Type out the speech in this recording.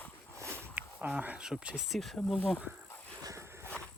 А щоб чистіше було,